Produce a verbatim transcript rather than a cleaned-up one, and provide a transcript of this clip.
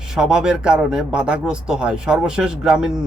স্বভাবের কারণে বাধাগ্রস্ত হয়। সর্বশেষ গ্রামীণ।